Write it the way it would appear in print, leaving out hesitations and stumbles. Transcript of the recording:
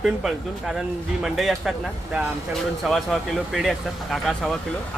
पलटून, कारण जी मंडळी असतात ना, त्या आमच्याकडून 1.25 1.25 किलो पेढे असतात. काका 1.25 किलो.